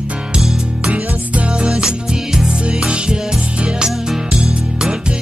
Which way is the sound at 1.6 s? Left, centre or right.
Centre.